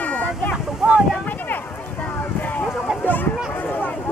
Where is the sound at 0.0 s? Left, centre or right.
Left.